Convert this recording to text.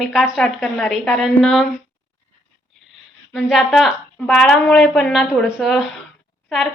मी का स्टार्ट करणार आहे, कारण म्हणजे आता बाळामुळे पण ना थोडंसं सारखं.